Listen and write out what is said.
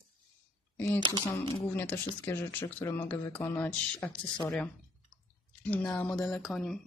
I tu są głównie te wszystkie rzeczy, które mogę wykonać, akcesoria na modele koni.